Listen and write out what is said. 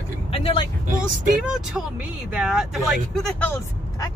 And they're like, well, Steve-O told me that. They're like, who the hell is that?